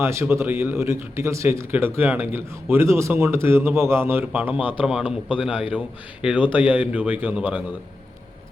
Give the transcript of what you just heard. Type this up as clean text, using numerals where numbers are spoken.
ആശുപത്രിയിൽ ഒരു ക്രിട്ടിക്കൽ സ്റ്റേജിൽ കിടക്കുകയാണെങ്കിൽ ഒരു ദിവസം കൊണ്ട് തീർന്നു പോകാവുന്ന ഒരു പണം മാത്രമാണ് 30,000-വും 75,000 രൂപയ്ക്കും എന്ന് പറയുന്നത്.